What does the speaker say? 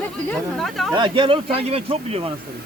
Biliyor musun? Ya gel oğlum, sanki ben çok biliyorum anasını.